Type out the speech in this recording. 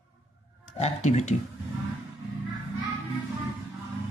Activity.